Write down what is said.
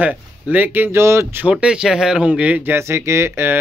है। लेकिन जो छोटे शहर होंगे जैसे कि